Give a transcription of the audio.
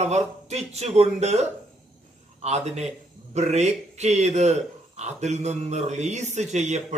പ്രവർത്തിച്ചുകൊണ്ട് അതിനെ ബ്രേക്ക് ചെയ്ത് അതിൽ നിന്ന് റിലീസ് ചെയ്യപ്പെടും.